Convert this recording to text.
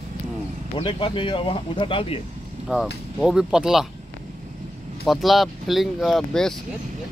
होने के बाद में ये वहाँ उधर डाल दिए। हाँ, वो भी पतला पतला फिलिंग बेस।